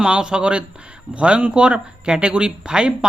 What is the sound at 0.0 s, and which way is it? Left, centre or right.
Speech, centre.